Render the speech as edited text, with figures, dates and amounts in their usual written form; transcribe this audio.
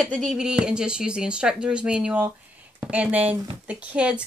The DVD and just use the instructor's manual, and then the kids